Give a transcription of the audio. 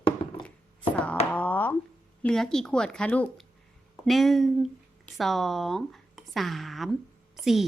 2เหลือกี่ขวดคะลูก 1 2 3 4